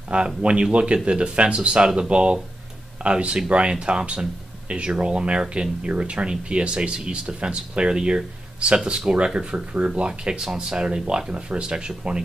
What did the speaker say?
When you look at the defensive side of the ball, obviously Brian Thompson is your All-American, your returning PSAC East Defensive Player of the Year, set the school record for career block kicks on Saturday, blocking the first extra point.